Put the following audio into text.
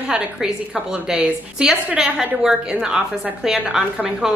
I had a crazy couple of days. So yesterday I had to work in the office. I planned on coming home.